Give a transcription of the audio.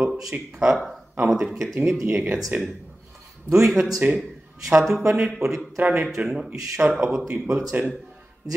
শিক্ষা আমাদেরকে তিনি দিয়ে গেছেন। দুই হচ্ছে সাধুগণের পরিত্রাণের জন্য ঈশ্বর অবতী বলছেন যে।